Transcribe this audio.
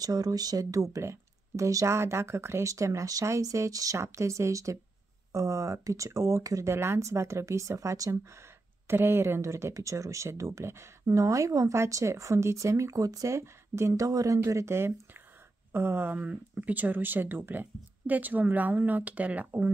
Piciorușe duble. Deja dacă creștem la 60-70 de ochiuri de lanț, va trebui să facem 3 rânduri de piciorușe duble. Noi vom face fundițe micuțe din două rânduri de piciorușe duble. Deci vom lua un ochi de la un